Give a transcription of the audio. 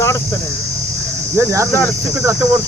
ಆಡಿಸ್ತಾನೆ. ಏನು ಯಾರು ಸಿಕ್ಕಿದ್ರೆ ಅತ್ತೆ.